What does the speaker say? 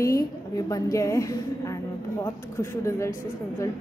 अभी बन गया है एंड मैं बहुत खुश हूँ रिजल्ट से। इसका रिजल्ट।